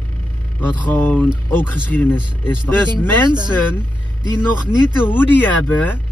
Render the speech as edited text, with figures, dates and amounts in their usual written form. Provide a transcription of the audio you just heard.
Wat gewoon ook geschiedenis is. Dus mensen die nog niet de hoodie hebben.